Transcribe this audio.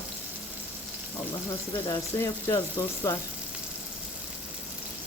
Allah nasip ederse yapacağız dostlar.